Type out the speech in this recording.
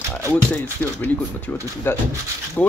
I would say it's still a really good material to do that. Go.